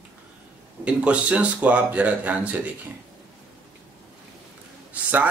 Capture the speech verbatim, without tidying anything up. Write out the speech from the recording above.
इन questions को आप जरा ध्यान से देखें। सात।